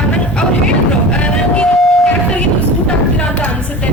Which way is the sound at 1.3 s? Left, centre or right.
Left.